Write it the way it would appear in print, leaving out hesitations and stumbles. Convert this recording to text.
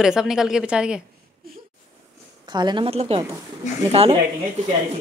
सब निकल के बेचारे के। खा लेना मतलब क्या होता है, निकालो।